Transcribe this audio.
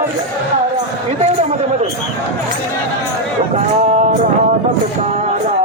इथे येऊ द्या मध्ये मध्ये. तुकाराम तुकाराम.